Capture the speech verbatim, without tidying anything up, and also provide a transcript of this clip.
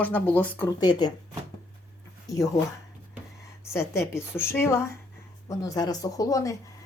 Можна було скрутити його. Все те підсушила, воно зараз охолоне.